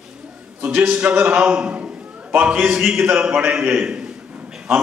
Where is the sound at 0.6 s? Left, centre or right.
Centre.